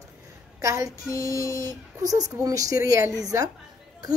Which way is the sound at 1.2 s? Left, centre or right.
Right.